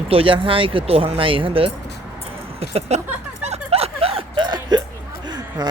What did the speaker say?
ตัวอย่าให้คือตัวข้างในหั่นเด้อ